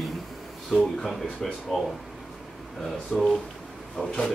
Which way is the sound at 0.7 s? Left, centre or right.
Centre.